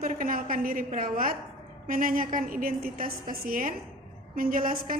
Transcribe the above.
Perkenalkan diri perawat, menanyakan identitas pasien, menjelaskan